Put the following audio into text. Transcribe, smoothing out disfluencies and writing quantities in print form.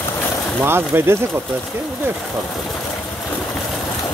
মাছ বেঁধেছে কত আজকে, ওদের সব।